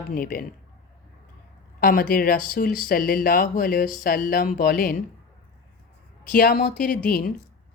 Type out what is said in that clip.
নেবেন। আমাদের রাসূল সাল্লাল্লাহু আলাইহি সাল্লাম বলেন, কিয়ামতের দিন।